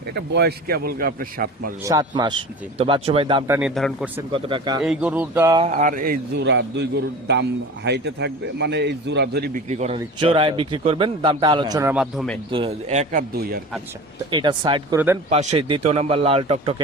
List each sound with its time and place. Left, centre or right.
0.2 s a man's voice: right
1.8 s a man's voice: centre
3.4 s speech: centre
3.8 s speech: centre
4.3 s a man's voice: right
4.8 s speech: centre
5.6 s a man's voice: right
9.6 s a man's voice: right; by 12.4 s centre
12.5 s a man's voice: right
14.3 s a man's voice: centre
15.3 s a man's voice: right